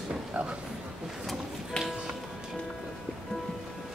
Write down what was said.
Oh.